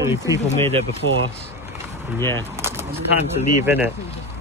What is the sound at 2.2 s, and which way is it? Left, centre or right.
Speech, centre.